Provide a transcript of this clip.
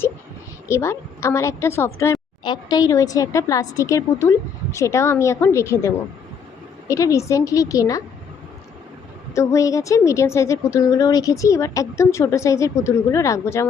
এবার আমার একটা সফটওয়্যার একটাই রয়েছে, একটা প্লাস্টিকের পুতুল, সেটাও আমি এখন রেখে দেবো। এটা রিসেন্টলি কেনা। তো হয়ে গেছে, মিডিয়াম সাইজের পুতুলগুলোও রেখেছি। এবার একদম ছোটো সাইজের পুতুলগুলো রাখবো, যার।